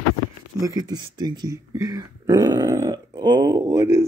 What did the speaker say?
Look at the stinky. Oh, what is